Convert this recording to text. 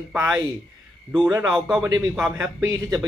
ไป ดูแล้วเราก็ไม่ได้มีความ happy ที่จะไป